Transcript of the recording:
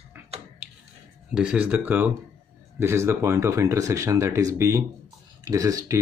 This is the curve. This is the point of intersection, that is B. This is T.